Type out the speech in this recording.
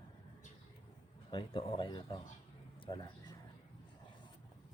So, ito okay na to. Wala na siya.